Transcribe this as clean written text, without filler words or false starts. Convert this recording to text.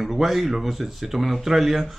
Uruguay, lo mismo se toma en Australia.